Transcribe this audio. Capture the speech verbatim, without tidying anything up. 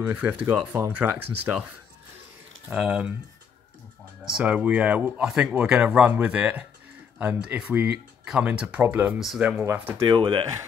If we have to go up farm tracks and stuff. Um, We'll find out. So we, uh, I think we're gonna run with it, and if we come into problems, then we'll have to deal with it.